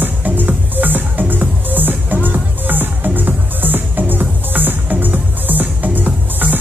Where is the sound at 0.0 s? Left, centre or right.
Right.